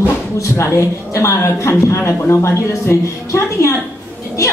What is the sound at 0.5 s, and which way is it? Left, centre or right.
Speech, left.